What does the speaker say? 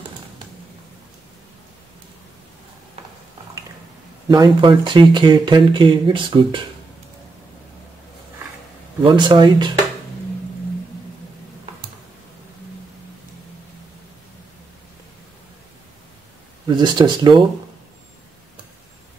9.3K, 10K, it's good. One side. Resistance low.